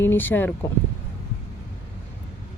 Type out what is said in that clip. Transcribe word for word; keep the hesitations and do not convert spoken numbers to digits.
க்ரீனிஷாக இருக்கும்.